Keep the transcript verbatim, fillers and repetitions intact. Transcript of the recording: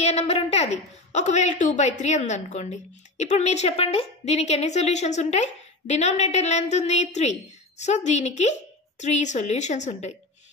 ఏ number ఉంటే అది. ఒకవేళ two by three ఉందనుకోండి, ఇప్పుడు మీరు చెప్పండి దీనికి ఎన్ని సొల్యూషన్స్ ఉంటాయి? డినామినేటర్లో ఎంత ఉంది? త్రీ. సో దీనికి త్రీ సొల్యూషన్స్ ఉంటాయి.